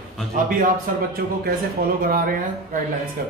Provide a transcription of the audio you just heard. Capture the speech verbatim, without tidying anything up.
हाँ जी। अभी आप सर बच्चों को कैसे फॉलो करा रहे हैं गाइडलाइंस का?